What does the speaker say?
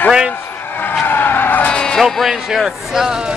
Brains. No brains here.